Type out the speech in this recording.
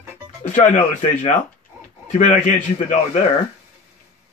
Let's try another stage now. Too bad I can't shoot the dog there.